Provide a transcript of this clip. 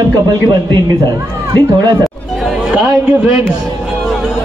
Couple की बनती इनके साथ नहीं, थोड़ा सा। कहाँ इनके फ्रेंड्स?